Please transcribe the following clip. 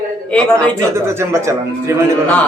এইভাবেই আপনি দুটো চেম্বার চালান ত্রিবেণী? না।